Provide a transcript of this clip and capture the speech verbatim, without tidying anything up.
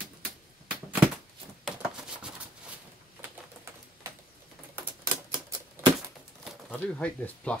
I do hate this plastic.